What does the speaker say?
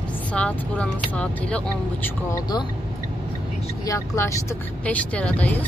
Saat buranın saatiyle 10.30 oldu. Yaklaştık. Peştera'dayız.